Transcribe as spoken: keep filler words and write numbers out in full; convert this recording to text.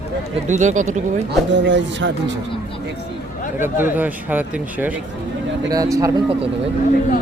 এটা দুধ হয় কতটুকু ভাই? ভাই সাড়ে তিনশো। এটা দুধ হয় সাড়ে তিনশো। এটা ছাড়বেন কত হলে ভাই?